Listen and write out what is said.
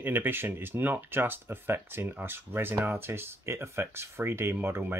Inhibition is not just affecting us resin artists, it affects 3D model